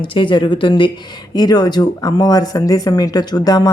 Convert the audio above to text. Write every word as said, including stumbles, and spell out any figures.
మంచే జరుగుతుంది. ఈరోజు అమ్మవారి సందేశం ఏంటో చూద్దామా?